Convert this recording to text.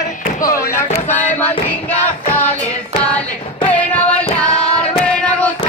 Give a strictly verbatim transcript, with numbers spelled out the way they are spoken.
Con la cosa de Mandinga sale, sale, ven a bailar, ven a gozar.